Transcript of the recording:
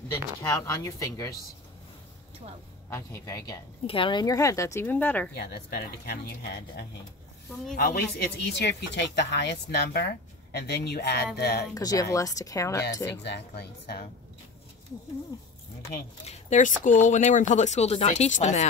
Then count on your fingers. 12. Okay, very good. You count it in your head. That's even better. Yeah, that's better to count in your head. Okay. Always, it's easier if you take the highest number and then you add the... Because you have less to count up to. Yes, exactly. So. Okay. Their school, when they were in public school, did not teach them that.